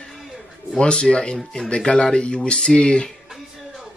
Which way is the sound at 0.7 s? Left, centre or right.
Left.